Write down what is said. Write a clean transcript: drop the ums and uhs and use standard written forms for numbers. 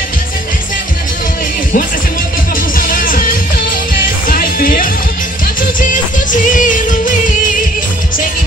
Bota esse motor pra funcionar. Arrepia. Bote o disco de Luiz. Chegue.